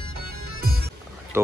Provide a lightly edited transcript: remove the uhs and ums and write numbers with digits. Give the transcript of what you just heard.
तो।